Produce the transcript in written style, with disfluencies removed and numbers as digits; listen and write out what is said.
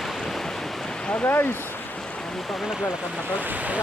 Ah guys, nandito kami naglalakad-lakad.